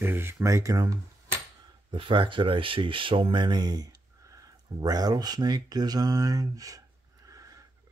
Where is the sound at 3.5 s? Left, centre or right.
Right.